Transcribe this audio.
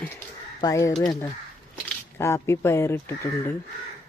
പയറ് കണ്ടോ, കാപ്പി പയറിട്ടിട്ടുണ്ട്.